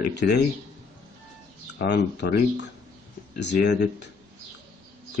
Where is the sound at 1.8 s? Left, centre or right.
Left.